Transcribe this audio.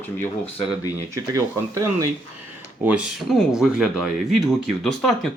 Його всередині чотирьохантенний. Ось, ну, виглядає. Відгуків достатньо.